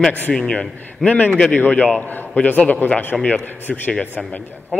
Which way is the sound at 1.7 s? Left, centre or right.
Left.